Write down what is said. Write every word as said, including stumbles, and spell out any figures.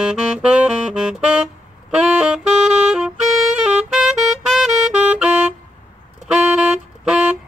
(no speech)